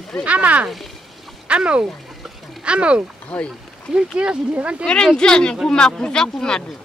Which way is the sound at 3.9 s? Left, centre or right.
Centre.